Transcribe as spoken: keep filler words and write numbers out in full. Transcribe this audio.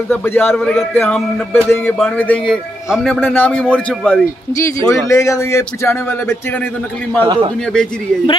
तो बाजार वाले कहते हैं हम नब्बे देंगे, बानवे देंगे, हमने अपने नाम की मोहर छपवा दी। जी जी। कोई लेगा तो ये पचाने वाला बेचेगा नहीं तो नकली माल तो दुनिया बेच ही रही है।